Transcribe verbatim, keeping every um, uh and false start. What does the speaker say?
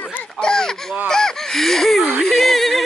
All we want.